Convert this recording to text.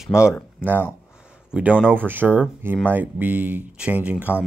Motor. Now, we don't know for sure. He might be changing.